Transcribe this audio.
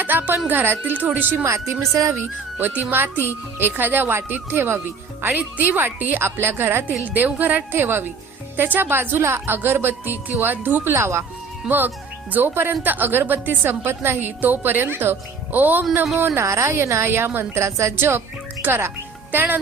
आपण घरातील थोडीशी माती मिसळावी व ती माती एखाद्या वाटीत ठेवावी आणि ती वाटी आपल्या घरातील देवघरात ठेवावी. त्याच्या बाजूला अगरबत्ती किंवा धूप लावा. मग जोपर्यंत अगरबत्ती संपत नाही तोपर्यंत ओम नमो नारायणा या मंत्राचा जप करा. त्यानंतर.